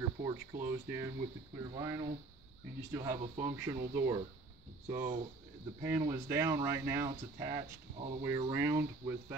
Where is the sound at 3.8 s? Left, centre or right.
Right.